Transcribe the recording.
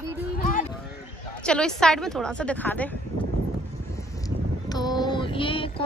चलो इस साइड में थोड़ा सा दिखा दें। तो ये।